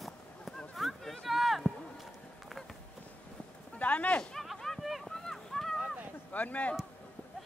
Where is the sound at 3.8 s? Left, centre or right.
Left.